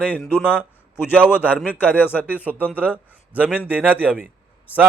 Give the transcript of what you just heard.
हिंदूंना पूजा व धार्मिक कार्यासाठी स्वतंत्र जमीन देण्यात यावी. 7.